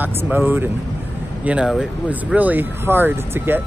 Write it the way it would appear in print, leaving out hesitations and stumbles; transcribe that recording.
mode, and you know, it was really hard to get